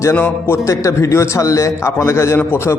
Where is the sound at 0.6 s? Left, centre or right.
Left.